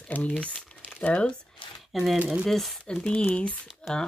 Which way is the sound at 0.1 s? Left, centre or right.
Left.